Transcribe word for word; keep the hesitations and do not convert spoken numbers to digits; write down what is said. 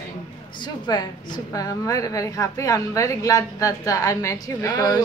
Super, super. I'm very, very happy. I'm very glad that uh, I met you because.